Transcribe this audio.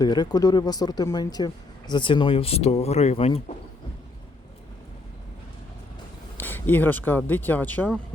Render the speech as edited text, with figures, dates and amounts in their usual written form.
Кольори в асортименті за ціною 100 гривень. Іграшка дитяча.